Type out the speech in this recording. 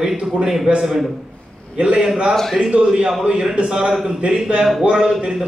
வைத்துக் கொண்டு நீங்கள் பேச வேண்டும். இல்லை என்றால் தெரிந்தோ தெரியாமலோ இரண்டு சாராருக்கும் தெரிந்த ஓரளவு தெரிந்த.